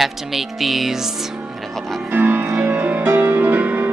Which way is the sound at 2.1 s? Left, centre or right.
Right.